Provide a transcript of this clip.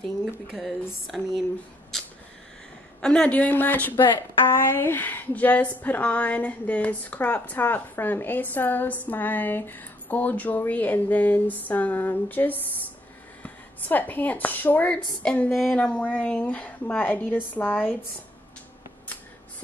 Because I mean, I'm not doing much, but I just put on this crop top from ASOS, my gold jewelry, and then some just sweatpants shorts, and then I'm wearing my Adidas slides.